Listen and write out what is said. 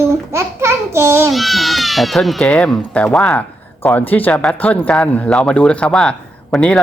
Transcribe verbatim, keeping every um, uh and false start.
Battle Game Battle Game แต่ว่าก่อนที่จะ battle กันเรามาดูนะครับว่าวันนี้เรา